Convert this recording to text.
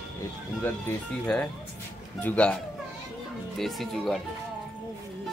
ये पूरा देसी है जुगाड़, देसी जुगाड़।